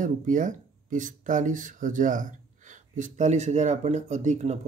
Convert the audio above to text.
રૂપિયા 45,000. 45,000 આપણને અધિક નફો.